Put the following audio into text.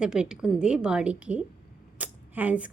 పెట్టుకుంది బాడీకి, హ్యాండ్స్.